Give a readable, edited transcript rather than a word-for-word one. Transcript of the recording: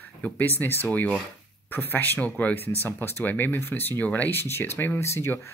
your business or your professional growth in some positive way, maybe influencing your relationships, maybe influencing your